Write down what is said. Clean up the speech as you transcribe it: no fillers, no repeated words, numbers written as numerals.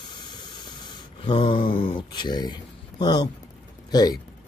Okay. Well, hey.